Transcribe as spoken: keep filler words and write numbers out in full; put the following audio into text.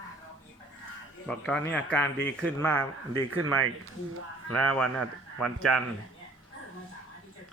บอกตอนนี้อาการดีขึ้นมากดีขึ้นมาอีก แล้ววันอาวันจันทร์